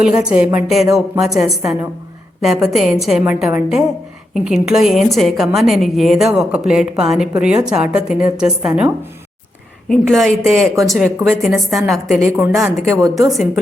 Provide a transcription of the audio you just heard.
సింపుల్గా చేయమంటే ఏదో ఉప్మా చేస్తాను, లేకపోతే ఏం చేయమంటావంటే ఇంక ఇంట్లో ఏం చేయకమ్మా, నేను ఏదో ఒక ప్లేట్ పానీపూరియో చాటో తిని వచ్చేస్తాను. ఇంట్లో అయితే కొంచెం ఎక్కువే తినేస్తాను నాకు తెలియకుండా, అందుకే వద్దు, సింపుల్.